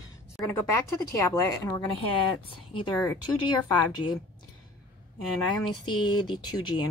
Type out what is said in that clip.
So we're going to go back to the tablet and we're going to hit either 2G or 5G. And I only see the 2G in